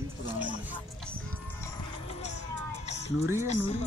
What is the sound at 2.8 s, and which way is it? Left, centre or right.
Music, centre.